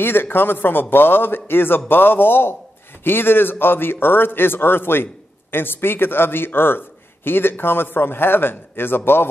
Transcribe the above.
He that cometh from above is above all. He that is of the earth is earthly, and speaketh of the earth. He that cometh from heaven is above